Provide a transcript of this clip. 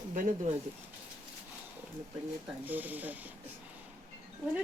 ഇവനിത് മതി. ഇപ്പം ഇനി തല്ലുണ്ടാക്കിട്ട്.